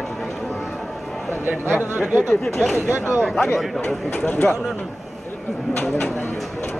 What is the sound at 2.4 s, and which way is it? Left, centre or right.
A man's voice, centre.